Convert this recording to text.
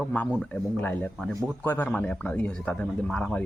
মামুন এবং লাইলাক মানে বহুত কয়বার মানে আপনার ই হয়েছে, তাদের মধ্যে মারামারি।